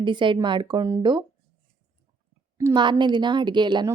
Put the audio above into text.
Decide ಮಾಡಿಕೊಂಡು ಮಾರನೇ ದಿನ ಅಡುಗೆ ಎಲ್ಲನೂ.